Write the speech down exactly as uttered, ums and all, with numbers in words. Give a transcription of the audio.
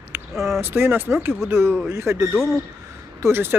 Е, Стою на остановці, буду їхати додому. Тоже.